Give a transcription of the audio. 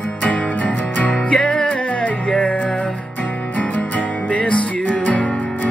Yeah, yeah, miss you.